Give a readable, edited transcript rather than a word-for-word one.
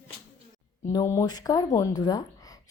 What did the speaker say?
নমস্কার বন্ধুরা।